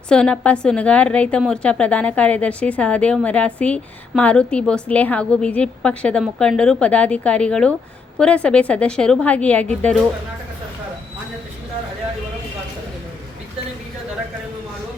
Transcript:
ಸೋನಪ್ಪ ಸುನಗಾರ್, ರೈತ ಮೋರ್ಚಾ ಪ್ರಧಾನ ಕಾರ್ಯದರ್ಶಿ ಸಹದೇವ್ ಮರಾಸಿ, ಮಾರುತಿ ಭೋಸ್ಲೆ ಹಾಗೂ ಬಿಜೆಪಿ ಪಕ್ಷದ ಮುಖಂಡರು, ಪದಾಧಿಕಾರಿಗಳು, ಪುರಸಭೆ ಸದಸ್ಯರು ಭಾಗಿಯಾಗಿದ್ದರು. ಕರ್ನಾಟಕ ಸರ್ಕಾರ, ಮಾನ್ಯ ತಹಶೀಲ್ದಾರ್ ಹಳೆಯಾಳಿಯವರ ಮುಖಾಂತರ ಬಿತ್ತನೆ ಬೀಜ ದರ ಕಡಿಮೆ ಮಾಡುವ.